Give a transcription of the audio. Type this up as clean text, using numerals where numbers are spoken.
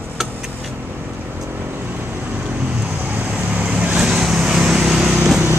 (no speech)